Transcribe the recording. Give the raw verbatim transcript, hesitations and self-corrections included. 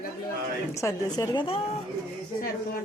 సర్దేశారు కదా.